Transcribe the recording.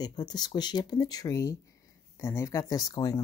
They put the squishy up in the tree. Then they've got this going